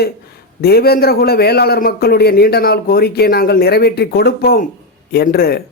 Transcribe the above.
தேவேந்திரகுல வேளாளர் மக்களுடைய நீண்ட நாள் கோரிக்கையை நாங்கள் நிறைவேற்றி கொடுப்போம் என்று.